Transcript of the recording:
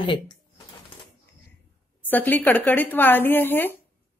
आहेत. चकली कडकडीत वाळली आहे.